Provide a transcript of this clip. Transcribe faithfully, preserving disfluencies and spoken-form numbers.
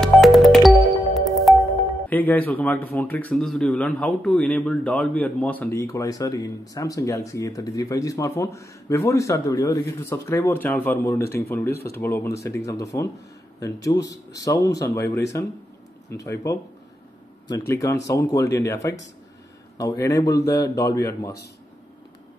Hey guys, welcome back to Phone Tricks. In this video, we learn how to enable Dolby Atmos and Equalizer in Samsung Galaxy A thirty-three five G smartphone. Before we start the video, I request to subscribe our channel for more interesting phone videos. First of all, open the settings of the phone, then choose sounds and vibration and swipe up. Then click on sound quality and effects. Now enable the Dolby Atmos.